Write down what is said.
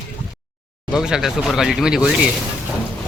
बघू शकता, सुपर क्वालिटीमध्ये गोल्टी आहे.